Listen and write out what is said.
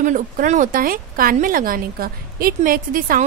उपकरण होता है कान में लगाने का। It makes the sound.